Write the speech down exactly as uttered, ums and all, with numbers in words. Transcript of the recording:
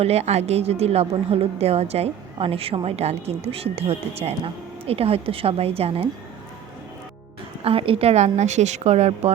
আগেই যদি লবণ হলুদ দেওয়া যায়, অনেক সময় ডাল কিন্তু সিদ্ধ হতে চায় না, এটা হয়তো সবাই জানেন। আর এটা রান্না শেষ করার পর।